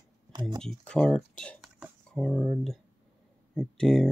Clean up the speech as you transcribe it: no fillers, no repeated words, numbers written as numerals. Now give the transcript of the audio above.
And the card right there.